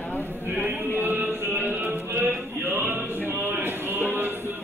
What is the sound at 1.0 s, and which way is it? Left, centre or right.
Music, right.